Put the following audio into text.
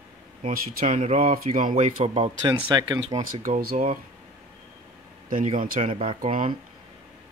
Once you turn it off, you're going to wait for about 10 seconds. Once it goes off, then you're going to turn it back on.